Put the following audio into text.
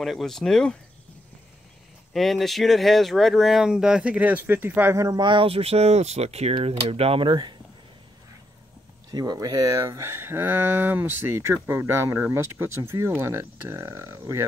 When it was new. And this unit has right around, I think it has 5,500 miles or so. Let's look here, the odometer. See what we have. Let's see, trip odometer. Must have put some fuel in it. We have